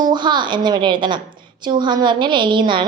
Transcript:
ചൂഹ എന്നിവിടെ എഴുതണം. ചൂഹ എന്ന് പറഞ്ഞാൽ എലി എന്നാണ്.